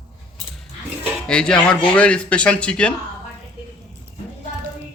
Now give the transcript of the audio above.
এই যে আমার বউয়ের স্পেশাল চিকেন।